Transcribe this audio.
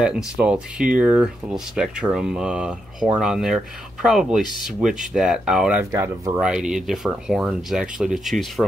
That installed here, little Spektrum horn on there. Probably switch that out. I've got a variety of different horns actually to choose from.